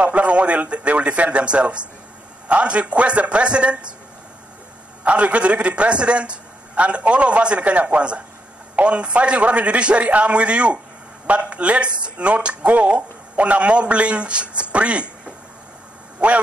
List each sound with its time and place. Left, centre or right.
0.0 s speech: right
5.0 s speech: right